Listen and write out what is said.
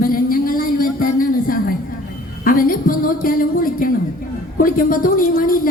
ഞങ്ങൾ അയൽവത്തന്നാണ് സാറേ. അവനെപ്പം നോക്കിയാലും കുളിക്കണം. കുളിക്കുമ്പോ തുണി മണിയില്ല.